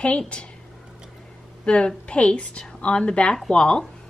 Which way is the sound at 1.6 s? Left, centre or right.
Left.